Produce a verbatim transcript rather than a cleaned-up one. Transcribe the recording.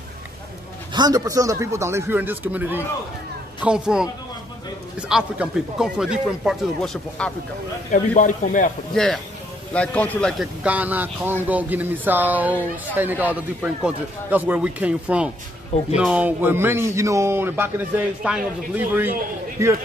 Hundred percent of the people that live here in this community come from, it's African people, come from different parts of the world for Africa. Everybody from Africa. Yeah, like country like Ghana, Congo, Guinea-Bissau, Senegal, the different countries. That's where we came from. Okay. You know, when Okay. many, you know, back in the days, time of the slavery, here.